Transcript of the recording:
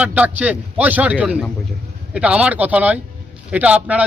ডাকছে পয়সার জন্য। এটা আমার কথা নয়, এটা আপনারা।